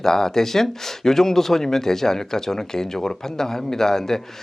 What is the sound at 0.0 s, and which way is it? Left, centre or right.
Speech, centre.